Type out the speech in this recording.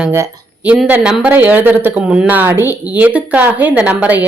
இந்த நம்பரை எழுதுறதுக்கு முன்னாடி எதுக்காக இந்த நம்பரை